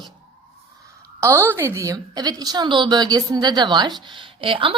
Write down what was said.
Ağıl dediğim, evet İç Anadolu bölgesinde de var. Ama